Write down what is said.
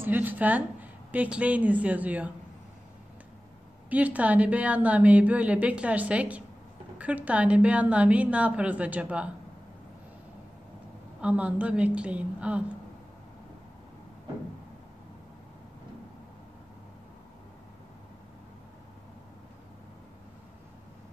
Lütfen bekleyiniz yazıyor. Bir tane beyannameyi böyle beklersek 40 tane beyannameyi ne yaparız acaba? Aman da bekleyin. Al.